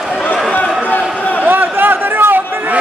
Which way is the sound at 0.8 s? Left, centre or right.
Left.